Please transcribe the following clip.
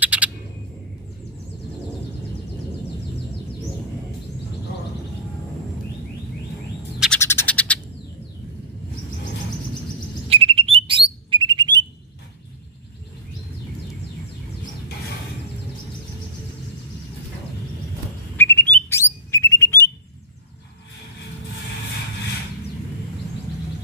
(no speech)